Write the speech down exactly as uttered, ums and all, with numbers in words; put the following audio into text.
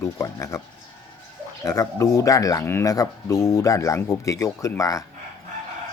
ดูก่อนนะครับ นะครับ ดูด้านหลังนะครับ ดูด้านหลังผมจะยกขึ้นมา